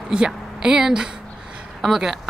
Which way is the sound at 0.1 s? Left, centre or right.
Centre.